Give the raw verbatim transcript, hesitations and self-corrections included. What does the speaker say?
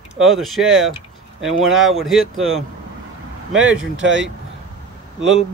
other shaft, and when I would hit the measuring tape, a little